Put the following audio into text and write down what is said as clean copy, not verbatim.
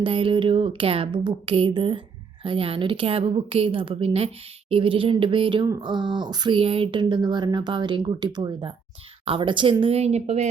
എന്തായാലും ഒരു cab book ചെയ്ത്, ഞാനൊരു ക്യാബ് ബുക്ക് ചെയ്തു. അപ്പോൾ പിന്നെ ഇവർ രണ്ടുപേരും ഫ്രീ ആയിട്ടുണ്ടെന്ന് പറഞ്ഞപ്പോൾ അവരെയും കൂട്ടി പോയതാണ്. അവിടെ ചെന്ന് കഴിഞ്ഞപ്പോൾ.